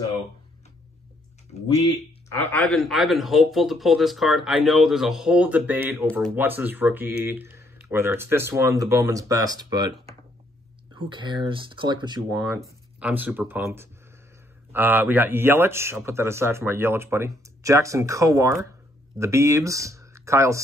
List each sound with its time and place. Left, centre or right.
2.2 s speech: centre